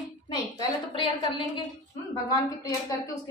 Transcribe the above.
नहीं, पहले तो प्रेयर कर लेंगे, भगवान की प्रेयर करके उसके।